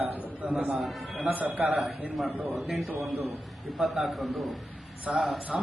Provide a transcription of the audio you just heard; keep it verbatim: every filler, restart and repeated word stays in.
ನಮ್ಮ ಘನ ಸರ್ಕಾರ ಏನು ಮಾಡ್ತು, ಹದಿನೆಂಟು ಒಂದು ಇಪ್ಪತ್ನಾಲ್ಕರಂದು ಸಾ.